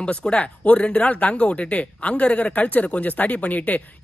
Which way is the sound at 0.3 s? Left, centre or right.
Left.